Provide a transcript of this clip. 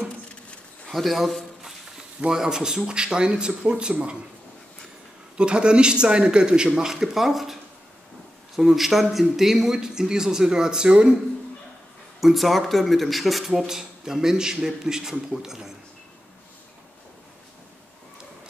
War er versucht, Steine zu Brot zu machen. Dort hat er nicht seine göttliche Macht gebraucht, sondern stand in Demut in dieser Situation und sagte mit dem Schriftwort, der Mensch lebt nicht vom Brot allein.